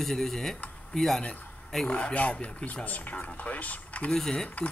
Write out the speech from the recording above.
ရှိလို့ရှိရင်ပြီးတာနဲ့အဲ့ဟိုအပြားကိုပြန်ဖိချလိုက် Secured in place. ပြီးလို့ရှိရင်သူ။